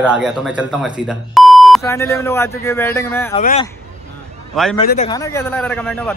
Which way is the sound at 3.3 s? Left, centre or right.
Left.